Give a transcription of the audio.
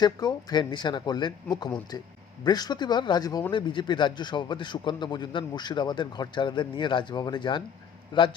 ফের নিশানা করলেন মুখ্যমন্ত্রী। বৃহস্পতিবার রাজভবনে বিজেপির রাজ্য সভাপতি সুকান্ত মজুমদার মুর্শিদাবাদের ঘরছাড়াদের নিয়ে রাজভবনে যান। রাজ্য।